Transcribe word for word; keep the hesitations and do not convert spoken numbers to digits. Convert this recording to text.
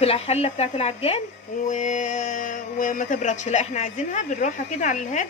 في الحلة بتاعه العجان و... وما تبردش، لا إحنا عايزينها بالراحة كده على الهادي.